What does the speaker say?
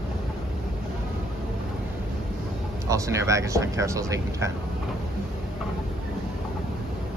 Also near baggage on carousels 8 and 10.